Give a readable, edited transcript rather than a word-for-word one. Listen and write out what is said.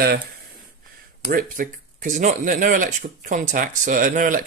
Rip the, because it's not no electrical contacts, no